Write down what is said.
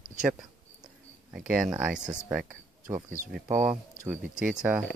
chip. Again, I suspect two of these will be power, two will be data.